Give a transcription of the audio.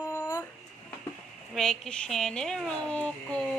Reki Roku.